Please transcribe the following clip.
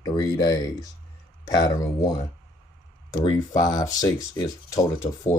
3 days. Pattern 1. 3, 5, 6 is total to 4.